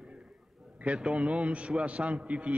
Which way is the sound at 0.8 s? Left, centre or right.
Right.